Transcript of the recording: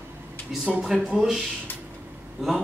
Ils sont très proches l'un.